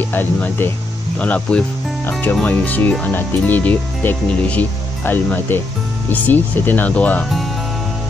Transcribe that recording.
Alimentaire. Dans la preuve, actuellement je suis en atelier de technologie alimentaire. Ici, c'est un endroit.